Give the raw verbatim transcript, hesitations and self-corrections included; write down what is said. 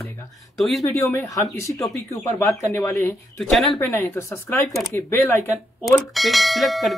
मिलेगा। तो इस वीडियो में हम इसी टॉपिक के ऊपर बात करने वाले हैं। तो चैनल पे नए हैं तो सब्सक्राइब करके bell icon all पे सिलेक्ट कर।